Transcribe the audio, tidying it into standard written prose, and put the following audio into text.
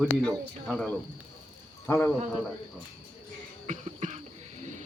দিল, ঠান্ডা লোক, ঠান্ডা লোক, ঠান্ডা।